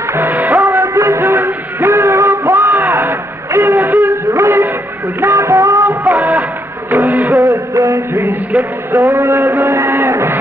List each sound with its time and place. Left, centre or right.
0.1 s music: right
0.5 s music: right
8.9 s a sound: right